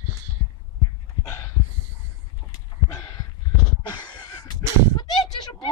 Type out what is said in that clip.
Pa ti ćeš u.